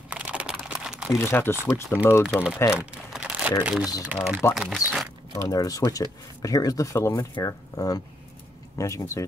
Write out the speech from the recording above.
You just have to switch the modes on the pen. There is buttons on there to switch it. But here is the filament here. As you can see,